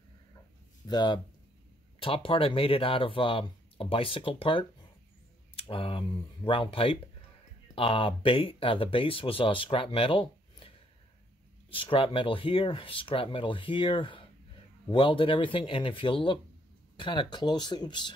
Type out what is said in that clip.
The top part, I made it out of a bicycle part, round pipe. The base was scrap metal. Scrap metal here, scrap metal here. Welded everything, and if you look kind of closely, oops.